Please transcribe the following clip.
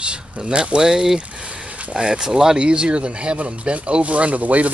And that way, it's a lot easier than having them bent over under the weight of